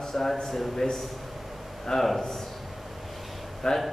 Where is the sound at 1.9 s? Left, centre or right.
Centre.